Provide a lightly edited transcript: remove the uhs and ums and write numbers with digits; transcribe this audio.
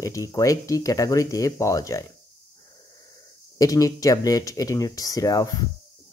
এটি কয়েকটি ক্যাটাগরিতে পাওয়া যায়। এটিনিট ট্যাবলেট, এটিনিট সিরাপ।